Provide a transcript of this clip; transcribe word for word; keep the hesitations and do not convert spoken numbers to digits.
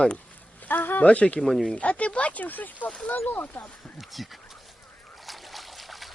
Ага. Бачиш, які манюнькі? А ти бачив, щось поплило там. Утік.